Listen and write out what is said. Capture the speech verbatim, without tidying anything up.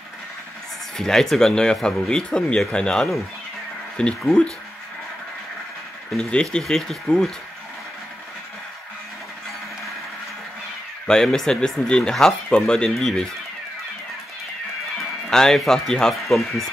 Ist vielleicht sogar ein neuer Favorit von mir, keine Ahnung. Finde ich gut. Finde ich richtig, richtig gut. Weil ihr müsst halt wissen, den Haftbomber, den liebe ich. Einfach die Haftbomben.